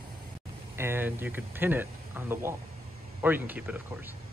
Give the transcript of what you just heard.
And you could pin it on the wall. Or you can keep it, of course.